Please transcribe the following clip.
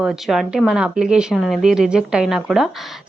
అంటే మన అప్లికేషన్ అనేది రిజెక్ట్ అయినా కూడా.